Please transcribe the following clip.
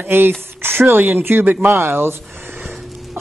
Eighth trillion cubic miles.